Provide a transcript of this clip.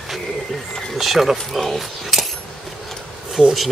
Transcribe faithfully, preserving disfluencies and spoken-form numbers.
The shut-off valve. Fortunately.